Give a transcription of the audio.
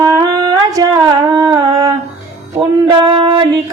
माझ्या पुंडलिका.